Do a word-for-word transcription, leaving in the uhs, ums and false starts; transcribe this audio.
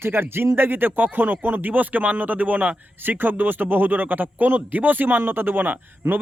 থেকে আর জিন্দাগিতে কখনো কোনো দিবসকে মান্যতা দেব না। শিক্ষক দিবস তো বহুদূরের কথা, কোনো দিবসই মান্যতা দেব না। নবী।